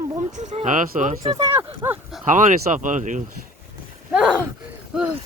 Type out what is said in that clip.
멈추세요. 알았어, 알았어. 멈추세요. 가만히 있어, 아빠는 지금.